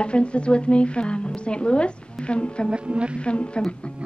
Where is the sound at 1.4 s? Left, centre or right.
Left.